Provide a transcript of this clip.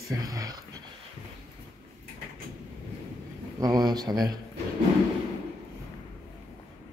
Cerrar. Vamos a ver.